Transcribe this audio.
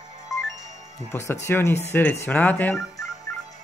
Impostazioni selezionate.